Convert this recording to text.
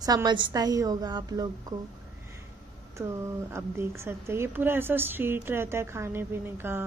समझता ही होगा आप लोग को। तो आप देख सकते हैं ये पूरा ऐसा स्ट्रीट रहता है खाने पीने का।